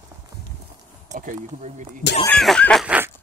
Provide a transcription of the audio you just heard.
Okay, you can bring me to eat.